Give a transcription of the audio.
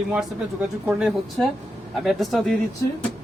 হোয়াটসঅ্যাপে যোগাযোগ করলে হচ্ছে। আমি অ্যাড্রেসটা দিয়ে দিচ্ছি।